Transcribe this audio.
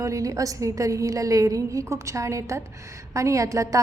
बनवलेली असली तरी हिला लेअरिंगही खूप छान येतात आणि यातला.